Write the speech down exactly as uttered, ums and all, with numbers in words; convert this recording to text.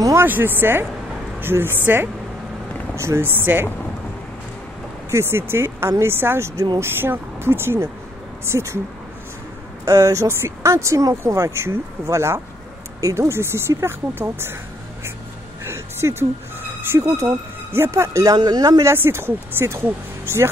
Moi, je sais, je le sais, je le sais, que c'était un message de mon chien Poutine. C'est tout. Euh, j'en suis intimement convaincue, voilà. Et donc, je suis super contente. C'est tout. Je suis contente. Il n'y a pas... Là, non, mais là, c'est trop. C'est trop. Je veux dire,